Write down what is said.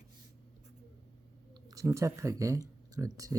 침착하게. 그렇지.